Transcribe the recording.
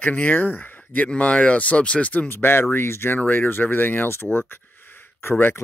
In here, getting my subsystems, batteries, generators, everything else to work correctly.